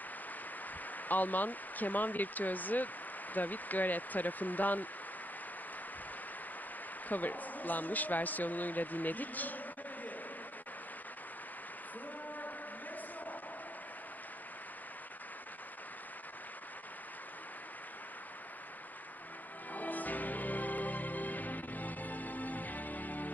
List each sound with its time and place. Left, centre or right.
1.0 s speech: left
7.1 s speech: left
19.7 s music: left